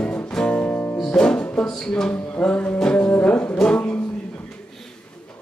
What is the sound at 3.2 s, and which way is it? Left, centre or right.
Music, left.